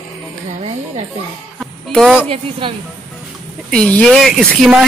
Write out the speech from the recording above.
तो ये इसकी माँ।